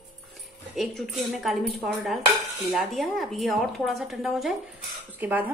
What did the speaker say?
एक चुटकी हमने काली मिर्च पाउडर डाल के मिला दिया है। अब ये और थोड़ा सा ठंडा हो जाए उसके बाद हम।